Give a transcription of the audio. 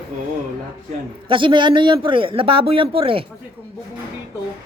Oo, lahat yan. Kasi may ano yan pre, lababo yan pre. Kasi kung bubong dito,